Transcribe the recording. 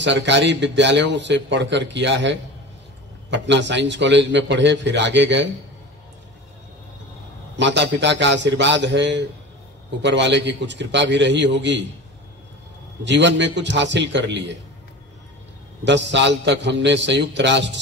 सरकारी विद्यालयों से पढ़कर किया है। पटना साइंस कॉलेज में पढ़े, फिर आगे गए। माता पिता का आशीर्वाद है, ऊपर वाले की कुछ कृपा भी रही होगी, जीवन में कुछ हासिल कर लिए। 10 साल तक हमने संयुक्त राष्ट्र।